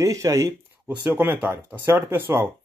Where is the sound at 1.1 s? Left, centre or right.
Right.